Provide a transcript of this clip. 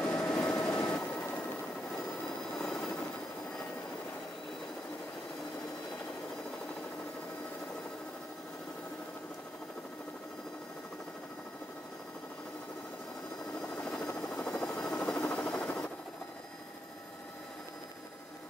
(no speech)